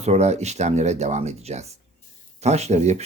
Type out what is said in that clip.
Sonra işlemlere devam edeceğiz. Taşları yapıştırdıktan